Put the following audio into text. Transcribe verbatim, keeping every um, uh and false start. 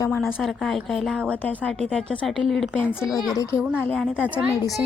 मनासारखं ऐकायला हवं, त्यासाठी त्याच्यासाठी लीड पेन्सिल वगैरे घेऊन आले आणि त्याचं मेडिसिन.